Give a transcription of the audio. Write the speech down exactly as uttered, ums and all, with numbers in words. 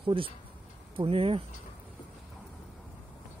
Ходиш по нея.